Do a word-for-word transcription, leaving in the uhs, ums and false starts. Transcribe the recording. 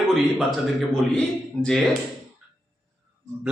করি, বাচ্চাদেরকে বলি যে।